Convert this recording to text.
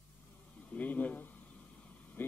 Venus.